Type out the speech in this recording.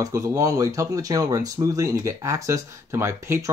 Goes a long way to helping the channel run smoothly, and you get access to my Patreon.